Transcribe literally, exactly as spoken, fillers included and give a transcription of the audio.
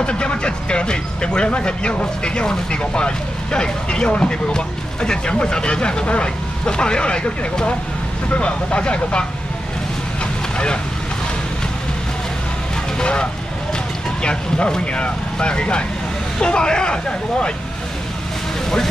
这点仔这一条内底，电话咱开边仔，一条我两块五百来，这一条我两块五百，啊这点买三条，这五百来，五百了来，阁进来五百，这边话五百，这五百，来啦，无啦，惊其他分赢啦，来给看，五百了，这五百来。我。